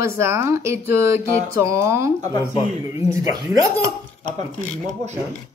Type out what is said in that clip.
Voisin et de Gaëtan. À partir, Ne dis pas celui-là, toi. À partir du mois prochain.